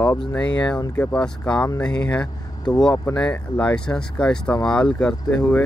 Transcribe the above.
Jobs नहीं है, उनके पास काम नहीं है, तो वो अपने लाइसेंस का इस्तेमाल करते हुए।